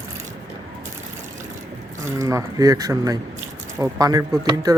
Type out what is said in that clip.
না, রিয়াকশন নাই। ও পানির প্রতি।